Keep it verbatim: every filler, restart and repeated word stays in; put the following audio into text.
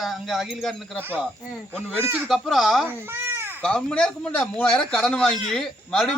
அங்க அகில்காரன் இருக்கிறப்ப ஒண்ணு வெடிச்சதுக்கு அப்புறம் கம்முனே இருக்க மாட்டேன். மூணாயிரம் கடன் வாங்கி மறுபடியும்.